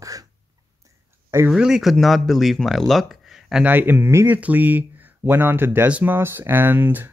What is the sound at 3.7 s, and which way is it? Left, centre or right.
Speech, right.